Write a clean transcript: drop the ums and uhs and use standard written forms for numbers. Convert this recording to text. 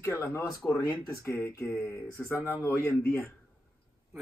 Que las nuevas corrientes que se están dando hoy en día.